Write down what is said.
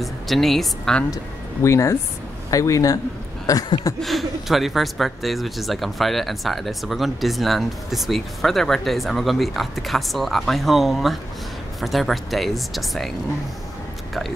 Denise and Weena's. Hi Weena. 21st birthdays, which is like on Friday and Saturday. So we're going to Disneyland this week for their birthdays, and we're going to be at the castle at my home for their birthdays. Just saying, guys.